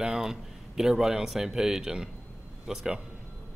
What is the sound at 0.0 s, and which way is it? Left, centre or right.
A man's voice, centre.